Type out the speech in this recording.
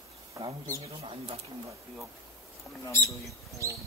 나무 종류도 많이 바뀐 것 같아요. 삼나무도 있고.